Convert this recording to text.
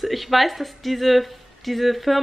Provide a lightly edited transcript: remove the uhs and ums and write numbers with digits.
Ich weiß, dass diese Firma